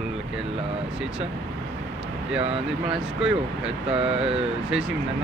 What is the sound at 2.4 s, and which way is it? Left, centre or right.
Speech, right.